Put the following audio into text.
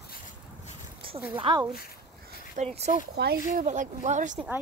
It's loud, but it's so quiet here. But like the loudest thing I